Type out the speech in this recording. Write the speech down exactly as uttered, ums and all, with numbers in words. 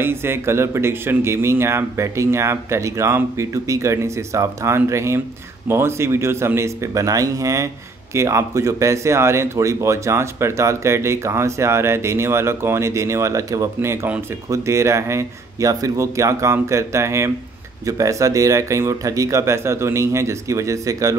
है colour prediction, gaming app, betting app, Telegram, P to P करने से सावधान रहें। बहुत सी वीडियोस हमने इस पे बनाई हैं कि आपको जो पैसे आ रहे हैं थोड़ी बहुत जांच पड़ताल कर ले, कहाँ से आ रहा है, देने वाला कौन है, देने वाला क्या वो अपने अकाउंट से खुद दे रहा है या फिर वो क्या काम करता है, जो पैसा दे रहा है कहीं वो ठगी का पैसा तो नहीं है जिसकी वजह से कल।